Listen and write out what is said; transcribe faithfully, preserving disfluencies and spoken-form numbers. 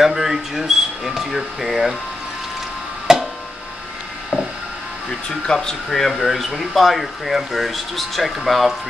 Cranberry juice into your pan. Your two cups of cranberries. When you buy your cranberries, just check them out.